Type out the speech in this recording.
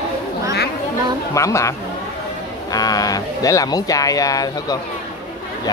Mắm. Mắm hả? À, để làm món chay hả cô? Dạ.